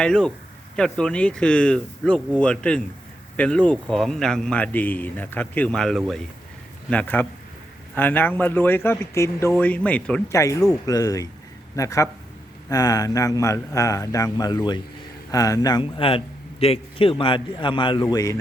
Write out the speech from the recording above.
ลูกเจ้าตัวนี้คือลูกวัวซึ่งเป็นลูกของนางมาดีนะครับ ชื่อมารวย นะครับ นางมารวยก็ไปกินโดยไม่สนใจลูกเลยนะครับ นาง มารวย นาง เด็กชื่อ มารวย